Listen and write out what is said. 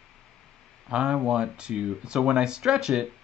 I want to, so when I stretch it,